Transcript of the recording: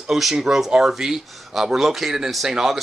Ocean Grove RV. We're located in St. Augustine.